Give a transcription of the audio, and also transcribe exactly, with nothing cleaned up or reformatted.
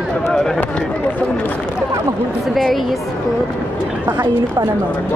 It's very useful. Pakainit pa naman.